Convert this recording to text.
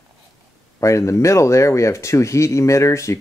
Right in the middle there, we have two heat emitters. You